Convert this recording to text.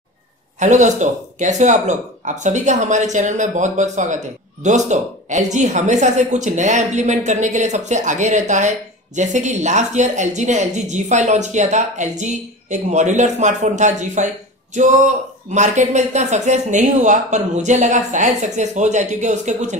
Hello दोस्तों, कैसे हो आप लोग? आप सभी का हमारे चैनल में बहुत बहुत स्वागत है। दोस्तों, LG हमेशा से कुछ नया इम्प्लीमेंट करने के लिए सबसे आगे रहता है। जैसे कि last year LG ने LG G5 launch किया था। LG एक मॉड्यूलर स्मार्टफोन था G5, जो मार्केट में इतना सक्सेस नहीं हुआ, पर मुझे लगा शायद सक्सेस हो जाए क्योंकि उसके कुछ